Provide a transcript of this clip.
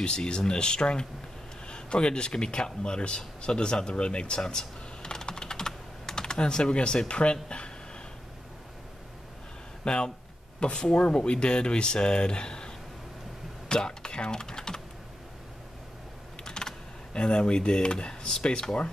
C's in this string. We're just gonna be counting letters, so it doesn't have to really make sense. And so we're gonna say print. Now, before what we did, we said dot count, and then we did spacebar.